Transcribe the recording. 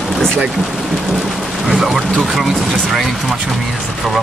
It's like over 2 kilometers just raining too much on me is the problem.